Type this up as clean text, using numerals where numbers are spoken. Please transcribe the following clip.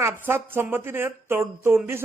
आपसात संमतीने तोंडी.